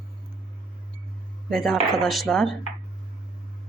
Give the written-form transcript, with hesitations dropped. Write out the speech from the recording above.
Ve de arkadaşlar.